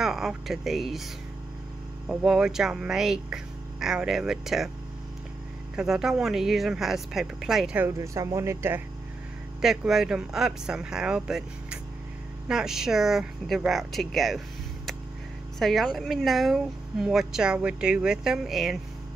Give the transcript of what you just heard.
Alter these, or what would y'all make out of it to, because I don't want to use them as paper plate holders. I wanted to decorate them up somehow, but not sure the route to go. So y'all let me know what y'all would do with them, and